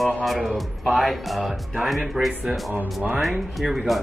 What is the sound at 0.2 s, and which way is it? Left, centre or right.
Speech, centre.